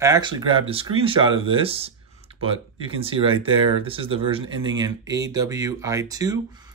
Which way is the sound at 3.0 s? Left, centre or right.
Centre.